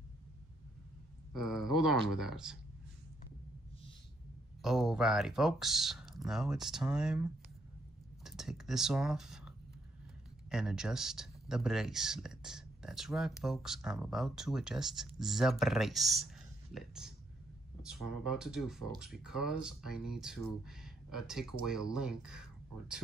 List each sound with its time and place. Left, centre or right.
1.3 s speech: centre
4.6 s speech: centre
10.5 s speech: centre